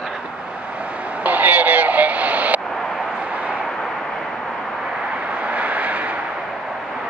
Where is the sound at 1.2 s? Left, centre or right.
Right.